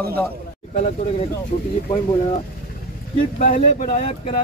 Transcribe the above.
पैह्लें थुआढ़े कन्नै इक छोटी जेही पोइम बोलना कि पहले बढ़ाया किराया।